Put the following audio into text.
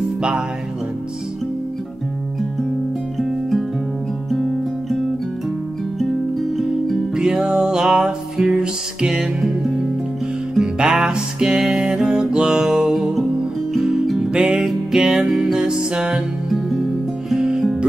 Violence. Peel off your skin and bask in a glow, bake in the sun.